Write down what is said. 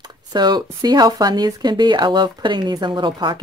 So see how fun these can be? I love putting these in little pockets.